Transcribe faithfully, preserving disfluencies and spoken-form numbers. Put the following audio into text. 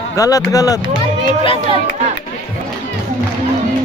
गलत गलत।